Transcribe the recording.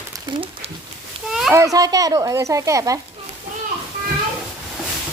เออใช่แก้ดูเออใช่แก้ไป